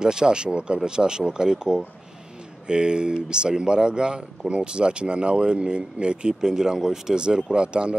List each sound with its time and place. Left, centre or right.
0.0 s speech: centre